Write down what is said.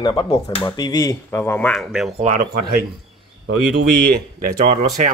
Là bắt buộc phải mở tivi và vào mạng để vào được hoạt hình vào YouTube để cho nó xem.